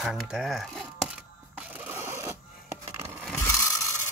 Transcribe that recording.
คังแท้